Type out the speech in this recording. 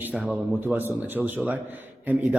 İştahla ve motivasyonla çalışıyorlar. Hem